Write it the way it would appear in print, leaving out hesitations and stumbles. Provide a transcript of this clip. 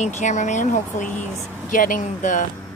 Cameraman, hopefully he's getting the